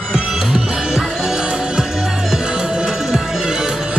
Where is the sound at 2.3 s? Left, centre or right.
Centre.